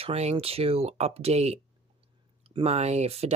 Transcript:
Trying to update my